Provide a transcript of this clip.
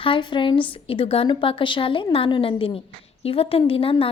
Hi friends, ಇದು ಗಾನು ಪಾಕಶಾಲೆ. ನಾನು ನಂದಿನಿ. ಇವತ್ತಿನ ದಿನ ನಾನು